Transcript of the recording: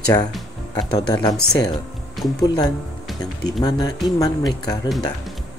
Atau dalam sel kumpulan yang di mana iman mereka rendah.